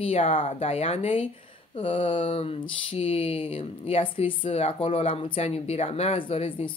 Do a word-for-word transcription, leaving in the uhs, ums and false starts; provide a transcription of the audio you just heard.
Dianei și i-a scris acolo: "La mulți ani, iubirea mea, îți doresc din